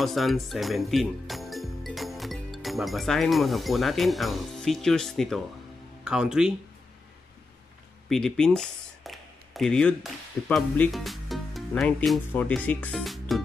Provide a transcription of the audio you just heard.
2017. Babasahin muna po natin ang features nito. Country, Philippines, period, Republic, 1946 to